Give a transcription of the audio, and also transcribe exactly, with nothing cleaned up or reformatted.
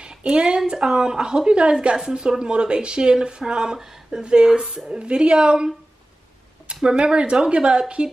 And um, I hope you guys got some sort of motivation from this video. Remember, don't give up. Keep